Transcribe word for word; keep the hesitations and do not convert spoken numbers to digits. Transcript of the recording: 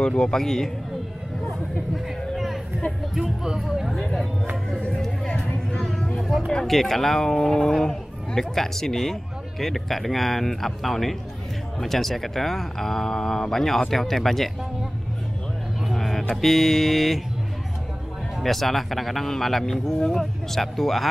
Dua pagi. Jumpa pun. Okey, kalau dekat sini, okey, dekat dengan Uptown ni, macam saya kata, uh, banyak hotel-hotel bajet. Uh, tapi biasalah, kadang-kadang malam Minggu, Sabtu, Ahad.